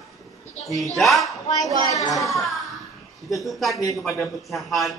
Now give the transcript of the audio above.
Tidak wajar. Kita tukar dia kepada pecahan.